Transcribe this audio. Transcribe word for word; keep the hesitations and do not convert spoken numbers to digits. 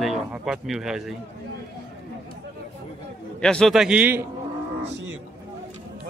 Aí, ó, a quatro mil reais aí. E essa outra aqui? Cinco.